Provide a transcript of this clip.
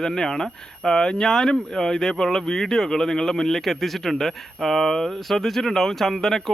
തന്നെയാണ്. ഞാനും ഇതേപോലുള്ള വീഡിയോകൾ നിങ്ങളുടെ മുന്നിലേക്ക് എത്തിച്ചിട്ടുണ്ട്. ശ്രദ്ധിച്ചിട്ടുണ്ടാവും.